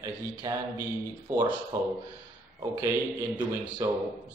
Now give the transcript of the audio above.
He can be forceful, okay, in doing so.